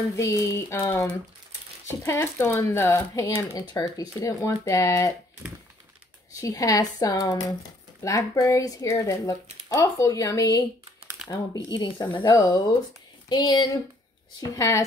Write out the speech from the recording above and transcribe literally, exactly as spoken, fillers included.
The, um, she passed on the ham and turkey. She didn't want that. She has some blackberries here that look awful yummy. I will be eating some of those. And she has